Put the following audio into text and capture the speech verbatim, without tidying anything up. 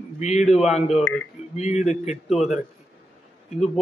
வீடு வாங்குவதற்கு, வீடு கட்டுவதற்கு இது.